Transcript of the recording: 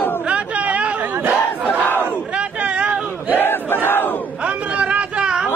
राजा आऊ, देश बचाऊ, राजा आऊ, देश बचाऊ, हाम्रो राजा।